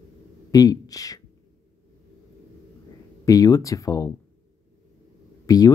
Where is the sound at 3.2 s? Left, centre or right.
Centre.